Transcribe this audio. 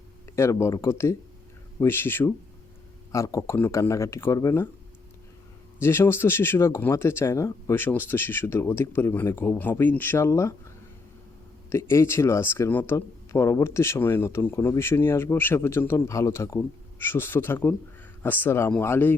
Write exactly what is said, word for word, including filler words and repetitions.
এর বরকতে ওই শিশু আর কখনো কান্নাকাটি করবে না। যে সমস্ত শিশুরা ঘুমাতে চায় না, ওই সমস্ত শিশুদের অধিক পরিমাণে ঘুম হবে ইনশাআল্লাহ। তো এই ছিল আজকের মতন। পরবর্তী সময়ে নতুন কোনো বিষয় নিয়ে আসবো। সে পর্যন্ত ভালো থাকুন, সুস্থ থাকুন। আসসালামু আলাইকুম।